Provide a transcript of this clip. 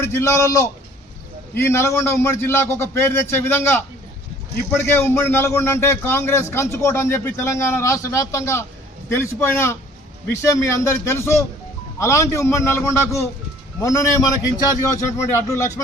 జిల్లాలలో ఈ నల్గొండ ఉమ్మడి జిల్లాకు ఒక పేరు తెచ్చే విధంగా ఇప్పటికే ఉమ్మడి నల్గొండ అంటే కాంగ్రెస్ కంచుకోట అని చెప్పి తెలంగాణ రాష్ట్ర వ్యాప్తంగా తెలిసిపోయిన విషయం మీ అందరికీ తెలుసు. అలాంటి ఉమ్మడి నల్గొండకు మొన్ననే మనకి ఇన్ఛార్జిగా వచ్చినటువంటి అడ్డు లక్ష్మణ్.